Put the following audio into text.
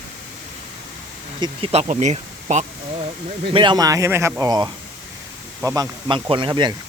ที่ตอกแบบนี้ป๊อก อ๋อไม่ ไม่ได้เอามาใช่ไหมครับอ๋อเพราะบางคนนะครับอย่าง